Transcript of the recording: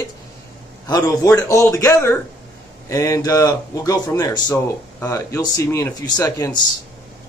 How to avoid it altogether, and we'll go from there. So you'll see me in a few seconds.